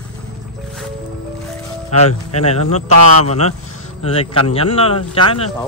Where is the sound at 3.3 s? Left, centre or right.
Left.